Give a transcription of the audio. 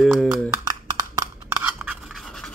Yeah.